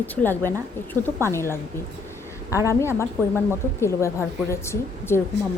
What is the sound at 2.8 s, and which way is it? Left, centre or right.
Speech, centre.